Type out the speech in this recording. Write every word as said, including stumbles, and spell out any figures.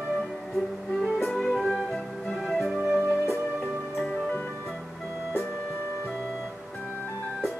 (no speech)